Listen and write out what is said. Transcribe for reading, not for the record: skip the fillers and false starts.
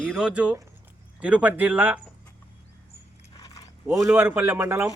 ఈరోజు తిరుపతి జిల్లా ఓబులవారిపల్లె మండలం.